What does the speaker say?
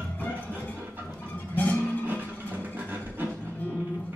(no speech)